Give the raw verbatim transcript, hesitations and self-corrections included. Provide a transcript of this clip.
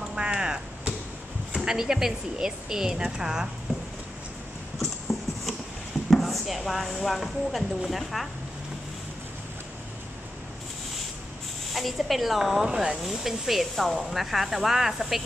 มากๆ อันนี้จะเป็นสี เอส เอ นะคะ ลองแกะวางวางคู่กันดูนะคะ อันนี้จะเป็นล้อเหมือนเป็นเฟสสองนะคะ แต่ว่าสเปค